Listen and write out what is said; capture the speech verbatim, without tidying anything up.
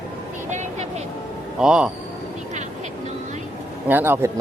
สีแดงจะเผ็ด อ๋อ สีขาวเผ็ดน้อย งั้นเอาเผ็ด